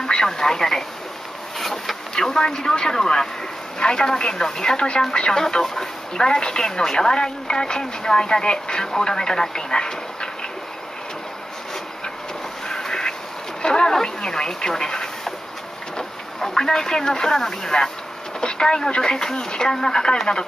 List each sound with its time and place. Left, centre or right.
0.0 s speech: left
1.6 s a sound: centre
2.1 s speech: left
12.6 s duck: left
13.6 s a sound: left
14.0 s speech: left